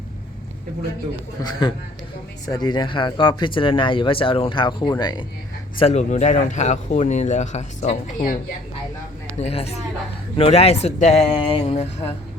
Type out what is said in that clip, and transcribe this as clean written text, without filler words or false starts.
สวัสดีนะคะ ก็พิจารณาอยู่ว่าจะเอารองเท้าคู่ไหน สรุปหนูได้รองเท้าคู่นี้แล้วค่ะสองคู่ นี่ค่ะ หนูได้สุดแดงนะคะ